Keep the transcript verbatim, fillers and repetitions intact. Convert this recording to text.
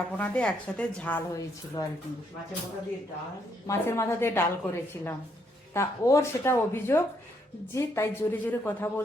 পোনা দিয়ে একসাথে ঝাল হয়েছিল আর কি। মাছের মাথা দিয়ে ডাল। মাছের মাথা দিয়ে ডাল করেছিলাম। তা ওর সেটা অভিযোগ যে তাই জোরে জোরে কথা বল।